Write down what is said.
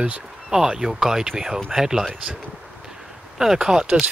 Those are your Guide Me Home headlights. Now the cart does